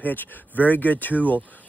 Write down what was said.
Pitch, very good tool.